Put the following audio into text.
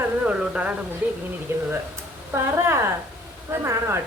വന്നതേ ഉള്ളൂ കേട്ടോ. അതാണ് മുടിയൊക്കെ ഇങ്ങനെ ഇരിക്കുന്നത്. പറ, നാണോ.